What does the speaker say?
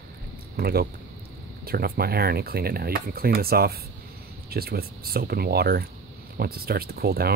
I'm gonna go turn off my iron and clean it now. You can clean this off just with soap and water once it starts to cool down.